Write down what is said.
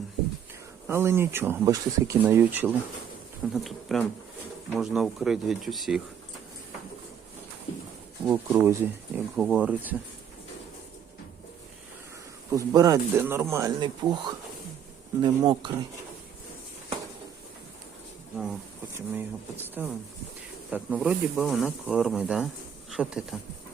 Але нічого, бачите, скільки наютчила. Вона тут прям можна вкрити геть усіх в окрузі, як говориться. Позбирати, де нормальний пух, не мокрий. О, потім ми його підставимо. Так, ну вроді би вона кормить, да? Що ти там?